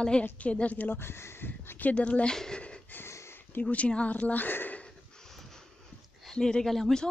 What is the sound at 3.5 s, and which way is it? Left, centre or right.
Speech, left.